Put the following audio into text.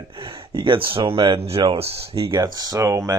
He got so mad and jealous. He got so mad.